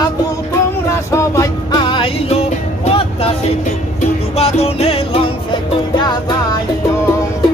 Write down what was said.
তোমরা সবাই আইও, পদ্মা সেতু উদ্বোধনে লঞ্চে কইরা যাইও।